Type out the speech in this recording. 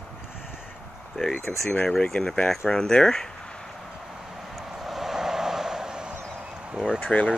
There you can see my rig in the background there. More trailers.